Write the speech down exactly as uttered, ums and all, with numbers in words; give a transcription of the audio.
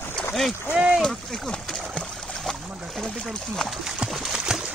ఏయ్, ఎక్కు. అమ్మ గట్టి గట్టి కరుస్తుందా?